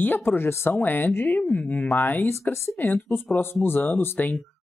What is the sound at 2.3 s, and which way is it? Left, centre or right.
Speech, left.